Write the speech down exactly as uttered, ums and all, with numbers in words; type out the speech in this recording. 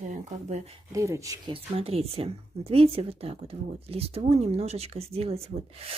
Как бы дырочки. Смотрите, вот видите, вот так вот, вот листву немножечко сделать вот.